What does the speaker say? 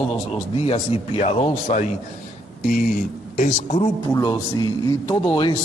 Todos los días y piadosa y escrúpulos y todo eso.